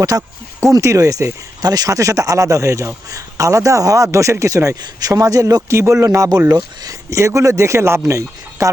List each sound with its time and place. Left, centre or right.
0.0 s a man's voice: right
0.7 s speech: right
1.6 s speech: right
4.8 s a man's voice: right
5.6 s a man's voice: right